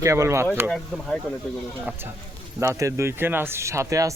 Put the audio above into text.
কেবলমাত্র। একদম high quality গরু। আচ্ছা, দাঁতের দুই কেন সাথে।